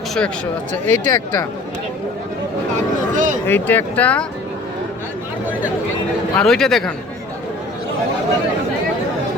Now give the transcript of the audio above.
100 100। আচ্ছা, এইটা একটা, এইটা একটা, আর ওইটা দেখান।